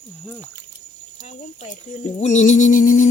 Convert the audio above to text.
ทางผมไปตื่น อู้นี่นี่นี่นี่นี่